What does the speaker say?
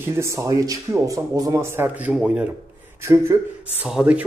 Şekilde sahaya çıkıyor olsam o zaman sert hücum oynarım. Çünkü sahadaki